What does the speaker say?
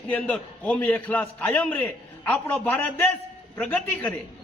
અંદર કોમી એખલાસ કાયમ રહે, આપણો ભારત દેશ પ્રગતિ કરે.